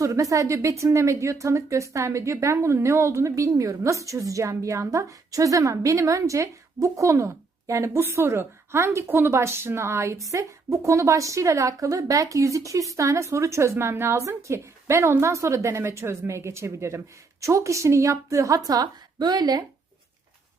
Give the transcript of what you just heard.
Mesela diyor betimleme diyor, tanık gösterme diyor. Ben bunun ne olduğunu bilmiyorum. Nasıl çözeceğim bir anda? Çözemem. Benim önce bu konu, yani bu soru hangi konu başlığına aitse bu konu başlığıyla alakalı belki 100-200 tane soru çözmem lazım ki ben ondan sonra deneme çözmeye geçebilirim. Çoğu kişinin yaptığı hata böyle.